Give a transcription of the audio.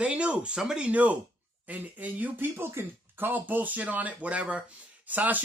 They knew. Somebody knew. And you people can call bullshit on it, whatever. Sasha.